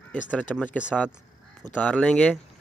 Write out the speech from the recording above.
इस तरह चम्मच के साथ उतार लेंगे।